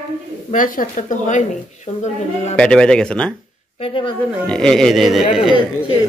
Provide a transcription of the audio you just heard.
ব্যাসারটা তো হয়নি সুন্দর। পেটে বেঁধে গেছে না? পেটে বাজে নাই। এই।